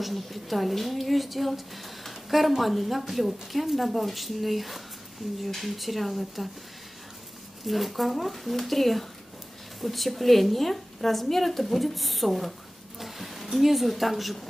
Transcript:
Можно приталенную ее сделать. Карманы наклепки, добавочный идет материал, это на рукавах. Внутри утепление, размер это будет 40. Внизу также.